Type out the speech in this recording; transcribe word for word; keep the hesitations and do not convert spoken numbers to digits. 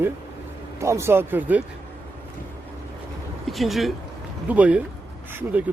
Tam sağ kırdık. İkinci dubayı, şuradaki.